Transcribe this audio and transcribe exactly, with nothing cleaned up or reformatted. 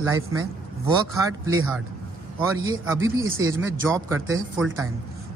Life में, work hard play hard. और ये अभी भी इस एज में जॉब करते हैं फुल टाइम।